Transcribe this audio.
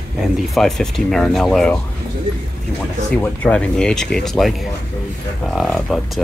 And the 550 Maranello, if you want to see what driving the H-gate's like. But